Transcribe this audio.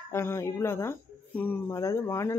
இவ்வளோ தான். அதாவது வானல்.